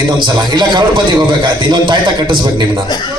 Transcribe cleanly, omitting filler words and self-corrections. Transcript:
ಇನ್ನೊಂದ್ಸಲ, ಇಲ್ಲ ಕರೋಡ್ಪತಿಗೆ ಹೋಗ್ಬೇಕಾಯ್ತು, ಇನ್ನೊಂದು ತಾಯ್ತ ಕಟ್ಟಿಸ್ಬೇಕು ನಿಮ್ನ.